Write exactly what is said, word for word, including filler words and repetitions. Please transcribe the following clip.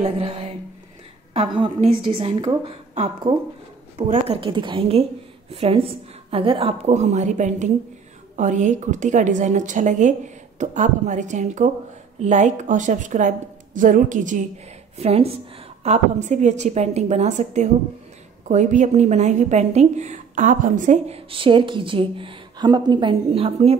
लग रहा है। अब हम अपने इस डिज़ाइन को आपको पूरा करके दिखाएंगे। फ्रेंड्स, अगर आपको हमारी पेंटिंग और यही कुर्ती का डिज़ाइन अच्छा लगे तो आप हमारे चैनल को लाइक और सब्सक्राइब ज़रूर कीजिए। फ्रेंड्स, आप हमसे भी अच्छी पेंटिंग बना सकते हो। कोई भी अपनी बनाई हुई पेंटिंग आप हमसे शेयर कीजिए। हम अपनी पेंटिंग अपनी।